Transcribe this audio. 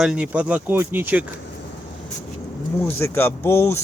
Дальний подлокотничек. Музыка Bose.